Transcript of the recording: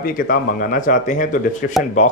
ये किताब मंगाना चाहते हैं तो डिस्क्रिप्शन बॉक्स।